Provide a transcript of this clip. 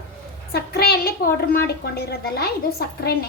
ಸಕ್ಕರೆಯಲ್ಲಿ powder ಮಾಡಿಕೊಂಡಿರೋದಲ್ಲ, ಇದು ಸಕ್ಕರೆನೇ.